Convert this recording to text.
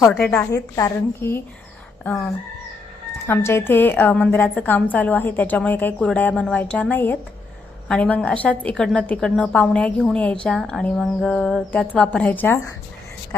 Sorted आहेत, कारण की आमच्या इथे मंदिराचं काम चालू आहे, त्याच्यामुळे काही कुरडया बनवायच्या नाही आहेत. आणि मग अशाच इकडनं तिकडनं पाहुण्या घेऊन यायच्या आणि मग त्याच वापरायच्या.